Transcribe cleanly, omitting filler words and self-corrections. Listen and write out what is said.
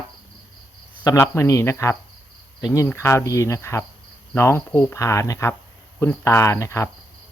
สำหรับมื้อนี้นะครับ ได้ยินข่าวดีนะครับ น้องภูผานะครับ คุณตานะครับ